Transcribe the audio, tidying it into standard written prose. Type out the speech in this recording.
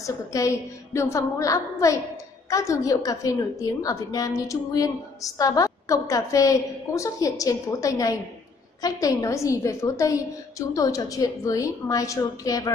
Circle K, đường Phạm Ngũ Lão cũng vậy. Các thương hiệu cà phê nổi tiếng ở Việt Nam như Trung Nguyên, Starbucks, Cộng Cà phê cũng xuất hiện trên phố Tây này. Khách Tây nói gì về phố Tây? Chúng tôi trò chuyện với Michael Gever.